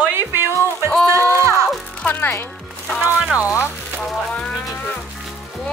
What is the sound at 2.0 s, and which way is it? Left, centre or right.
Speech, left.